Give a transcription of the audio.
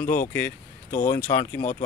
हो के तो इंसान की मौत।